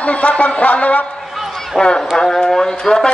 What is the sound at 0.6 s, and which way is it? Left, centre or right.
Speech, left.